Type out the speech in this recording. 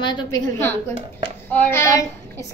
हमारा तो पिघल गया बिल्कुल। और अब।